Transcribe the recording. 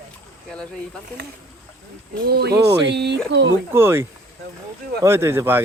কই মুখ কই? ওই তো এই যে পা।